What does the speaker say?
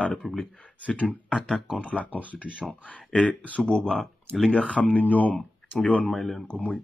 République, c'est une attaque contre la Constitution. Et su boobaa, li nga xam ne ñoom yoon may leen ko muy.